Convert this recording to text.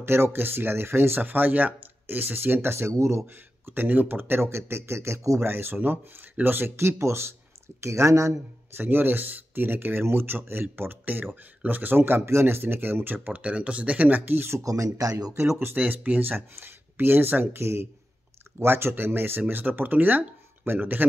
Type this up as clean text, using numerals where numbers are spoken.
Portero que si la defensa falla, se sienta seguro teniendo un portero que cubra eso, ¿no? Los equipos que ganan, señores, tiene que ver mucho el portero. Los que son campeones, tiene que ver mucho el portero. Entonces, déjenme aquí su comentario. ¿Qué es lo que ustedes piensan? ¿Piensan que Guacho se merece otra oportunidad? Bueno, déjenme.